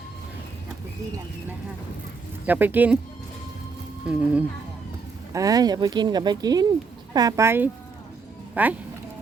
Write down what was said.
อยากไปกินอันนี้นะฮะ อยากไปกิน เอ้ยอยากไปกินก็ไปกินพาไป ไป